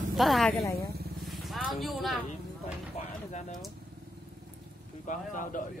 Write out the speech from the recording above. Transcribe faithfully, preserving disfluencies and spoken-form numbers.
Tắt hai cái này nhá. Bao nhiêu nào? Quay quá thời gian đâu. Quá sao đợi.